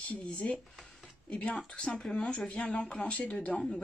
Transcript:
Utiliser, et eh bien tout simplement je viens l'enclencher dedans. Donc,